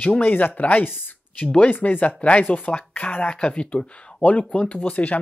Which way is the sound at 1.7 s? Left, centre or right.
Left.